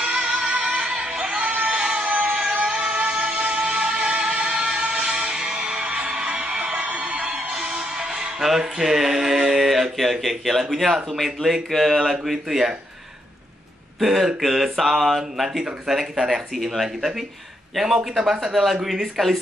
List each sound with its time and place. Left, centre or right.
0.0 s music: right
2.6 s music: right
8.5 s speech: centre
13.9 s speech: centre
18.3 s speech: centre
18.6 s speech: centre